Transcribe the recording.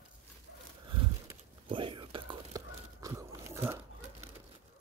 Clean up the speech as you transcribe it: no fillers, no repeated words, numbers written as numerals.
뭐 옆에 것도 긁어보니까.